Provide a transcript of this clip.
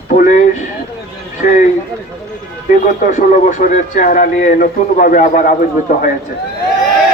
Police সেই বিগত 16 বছরের চেহারা নিয়ে নতুনভাবে আবার আবির্ভূত হয়েছে।